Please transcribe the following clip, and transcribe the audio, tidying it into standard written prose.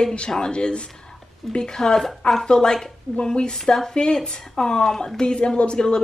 Challenges, because I feel like when we stuff it, these envelopes get a little